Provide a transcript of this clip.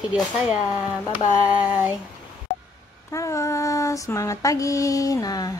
Video saya. Bye bye. Halo, semangat pagi. Nah,